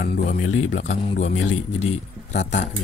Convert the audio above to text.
2 mili, belakang 2 mili, jadi rata.